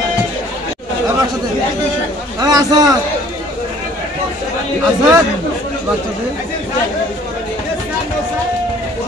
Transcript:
Asad Asad.